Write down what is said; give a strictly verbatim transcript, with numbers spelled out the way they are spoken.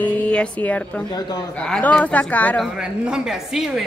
Sí, es cierto. Todo está caro. No, hombre, así, ve.